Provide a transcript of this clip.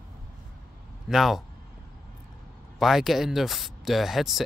Now, by getting the headset